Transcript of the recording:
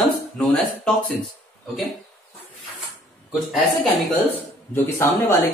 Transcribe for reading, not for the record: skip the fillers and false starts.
Known as toxins. Okay, कुछ ऐसे chemicals जो कि सामने वाले।